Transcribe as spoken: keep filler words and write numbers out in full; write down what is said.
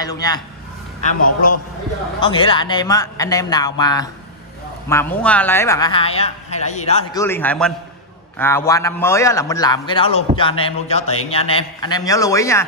Luôn nha, A một luôn. Có nghĩa là anh em á, anh em nào mà mà muốn lấy bằng A hai á hay là gì đó thì cứ liên hệ Minh. À, qua năm mới á, là Minh làm cái đó luôn cho anh em luôn cho tiện nha anh em. Anh em nhớ lưu ý nha.